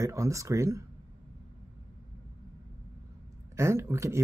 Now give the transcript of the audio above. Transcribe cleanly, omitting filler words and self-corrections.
Right on the screen. And we can